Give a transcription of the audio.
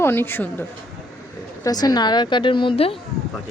অনেক সুন্দর। এটা হচ্ছে নাড়ার কাঠের মধ্যে।